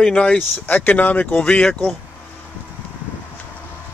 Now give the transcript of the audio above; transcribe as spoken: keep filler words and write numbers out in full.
Very nice, economical vehicle.